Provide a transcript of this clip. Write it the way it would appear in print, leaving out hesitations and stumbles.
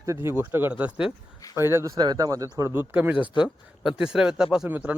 ही गोष्ट घडत असते. पहिल्या दुसऱ्या वेतामध्ये थोडं दूध कमीच असतं, पण तिसऱ्या वेतापासून मित्रांनो.